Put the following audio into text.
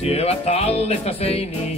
Syövät tallista seiniin.